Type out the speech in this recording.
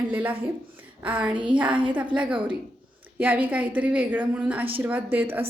आणलेलं आहे. आणि ह्या आहेत आपल्या गौरी. यावेळी काहीतरी वेगळं म्हणून आशीर्वाद देत.